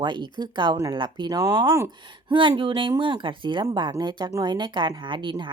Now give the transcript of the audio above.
อีกคือเก่านั่นล่ะพี่น้อง เฮือนอยู่ในเมืองก็สิลำบากแหน่จักหน่อยในการหาดินหา